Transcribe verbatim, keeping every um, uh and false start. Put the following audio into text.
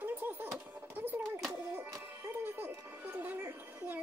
But no two are the same. Every single one completely unique. All doing their thing, making their mark in their own.